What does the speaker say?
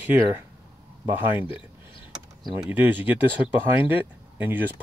Here behind it. And what you do is you get this hook behind it and you just